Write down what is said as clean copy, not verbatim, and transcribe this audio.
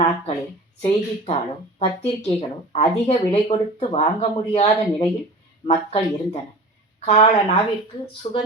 நாட்களில் செய்தித்தாளோ பத்திரிகைகளோ அதிக விலை கொடுத்து வாங்க முடியாத நிலையில் மக்கள் இருந்தனர். காலனாவிற்கு.